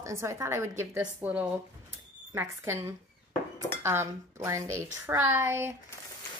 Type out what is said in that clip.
And so I thought I would give this little Mexican blend a try.